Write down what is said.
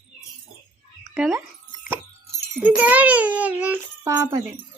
కదా పాపది.